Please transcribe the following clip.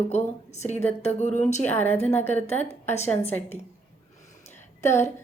लोक श्री दत्तगुरूंची आराधना करतात अशांसाठी. तर.